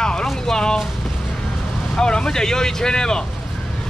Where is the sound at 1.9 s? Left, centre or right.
Centre.